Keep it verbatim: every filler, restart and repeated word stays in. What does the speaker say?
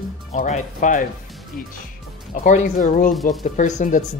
All right, five each. According to the rule book, the person that's